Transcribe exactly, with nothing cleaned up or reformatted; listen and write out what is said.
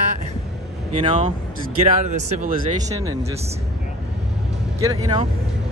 You know, just get out of the civilization and just get it, you know.